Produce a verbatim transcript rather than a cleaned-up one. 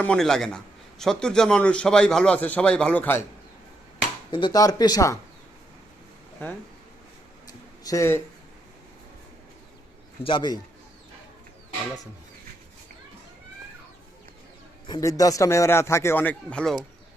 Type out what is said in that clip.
মনে লাগে না। সত্তর জন মানুষ সবাই ভালো আছে, সবাই ভালো খায়, কিন্তু তার পেশা, হ্যাঁ, সে যাবেই। ভালো আছেন? বৃদ্ধাশ্রমে ওরা থাকে অনেক ভালো।